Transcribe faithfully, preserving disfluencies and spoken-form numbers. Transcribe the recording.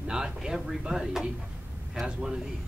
Not everybody has one of these.